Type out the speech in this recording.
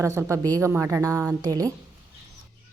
ಸ್ವಲ್ಪ ಬೇಗ ಮಾಡೋಣ ಅಂತೇಳಿ.